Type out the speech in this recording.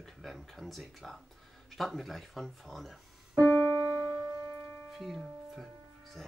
Wem kann Segler. Starten wir gleich von vorne. 4, 5, 6.